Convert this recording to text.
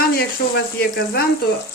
Якщо у вас є казан, то.